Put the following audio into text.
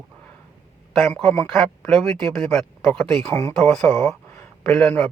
ตามข้อบังคับและวิธีปฏิบัติปกติของธกสเป็นลำดับ.